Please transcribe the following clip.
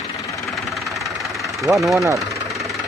One owner.